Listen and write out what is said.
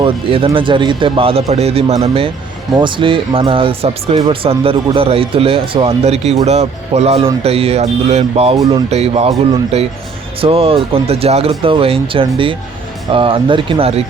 ఏదన్నా జరిగితే బాధపడేది మనమే. మోస్ట్లీ మన సబ్స్క్రైబర్స్ అందరూ కూడా రైతులే. సో అందరికీ కూడా పొలాలు ఉంటాయి, అందులో బావులు ఉంటాయి, వాగులు ఉంటాయి. సో కొంత జాగ్రత్త వహించండి. అందరికీ నా.